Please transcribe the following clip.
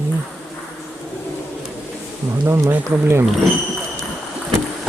Богдан має проблеми.